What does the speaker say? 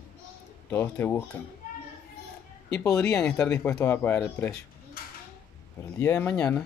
Todos te buscan. Y podrían estar dispuestos a pagar el precio. Pero el día de mañana,